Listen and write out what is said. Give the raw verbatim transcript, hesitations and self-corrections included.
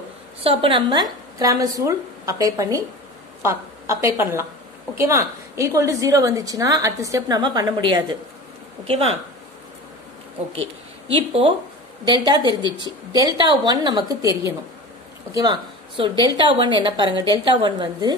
So அப்போ நம்ம Cramer's rule apply பண்ணி அப்ளை பண்ணலாம். ஓகேவா? Equal to zero வந்துச்சுன்னா அடுத்த ஸ்டெப் நம்ம பண்ண முடியாது. ஓகேவா? ஓகே, இப்போ டெல்டா தெரிஞ்சிச்சு. டெல்டா ஒன் நமக்கு தெரியணும். ஓகேவா? So delta one என்ன பாருங்க. டெல்டா ஒன் வந்து.